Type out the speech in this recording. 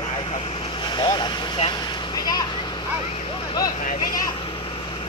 Bó lạnh chính xác.